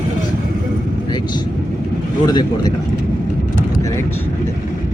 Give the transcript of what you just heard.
Right, road దిగకూడదు ఇక్కడ. Okay right, అంతే.